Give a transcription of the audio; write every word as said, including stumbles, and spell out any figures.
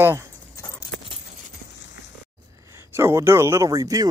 So we'll do a little review.